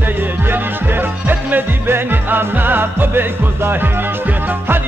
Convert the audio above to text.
Gel işte, etmedi beni anlat o Beykoz'a enişte. Hadi.